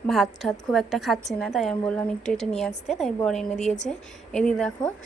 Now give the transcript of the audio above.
ভাত টাত খুব একটা খাচ্ছে না, তাই আমি বললাম একটু এটা নিয়ে আসতে, তাই বর এনে দিয়েছে। এদিকে দেখো।